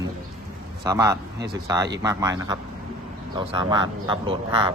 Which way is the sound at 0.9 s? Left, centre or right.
Centre.